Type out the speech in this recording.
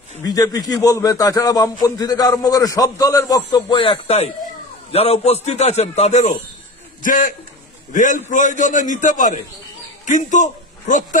BJP কি বলবে, তাছাড়া বামপন্থী থেকে আরম্ভ করে সব দলের বক্তব্য একটাই, যারা উপস্থিত আছেন তাদেরও, যে রেল প্রয়োজনে নিতে পারে, কিন্তু প্রত্যেক।